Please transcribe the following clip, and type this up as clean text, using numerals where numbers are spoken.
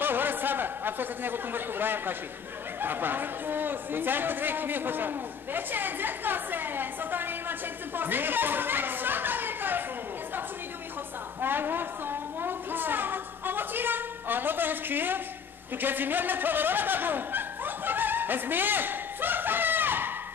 Հորս ցավը, ափսոս այդ նեղություն որ քու վրա եմ քաշի։ Ապա։ Դու ձայն կտրեք, մի խոսա։ Վերջը հենց էդ կասեն, սուլթանի հիմա չենք ծն փորձենք, ես ունեմ շատ ավելի կարևոր։ Ես կապ չունի, դու մի խոսա։ Այ հարս, ամոթ։ Ինչ ամոթ, ամոթ իրան։ Ամոթը հենց քեզ։ Դու քեզի մի էլ մեր փողերով ես ապրում։ Հենց մի։